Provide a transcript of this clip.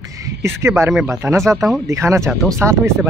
इसके बारे में बताना चाहता हूँ, दिखाना चाहता हूँ। साथ में इससे।